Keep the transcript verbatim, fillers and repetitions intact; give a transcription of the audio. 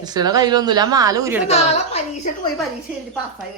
കയ്യിലൊന്നുമില്ല, ആ മാല ഊരിയെടുക്കാം. നാളെ പരീക്ഷക്ക് പോയി പരീക്ഷ എഴുതി പാസ്സായി.